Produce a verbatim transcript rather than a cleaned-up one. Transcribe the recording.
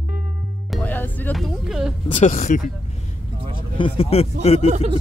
Oh ja, es ist wieder dunkel.